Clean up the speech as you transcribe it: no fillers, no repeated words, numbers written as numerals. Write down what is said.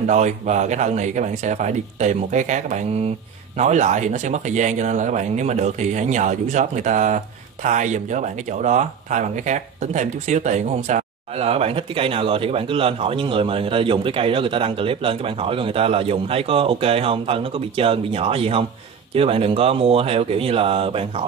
Đôi và cái thân này các bạn sẽ phải đi tìm một cái khác, các bạn nói lại thì nó sẽ mất thời gian, cho nên là các bạn nếu mà được thì hãy nhờ chủ shop người ta thay giùm cho các bạn cái chỗ đó, thay bằng cái khác, tính thêm chút xíu tiền cũng không sao. Phải là các bạn thích cái cây nào rồi thì các bạn cứ lên hỏi những người mà người ta dùng cái cây đó, người ta đăng clip lên, các bạn hỏi coi người ta là dùng thấy có ok không, thân nó có bị trơn bị nhỏ gì không, chứ các bạn đừng có mua theo kiểu như là bạn hỏi.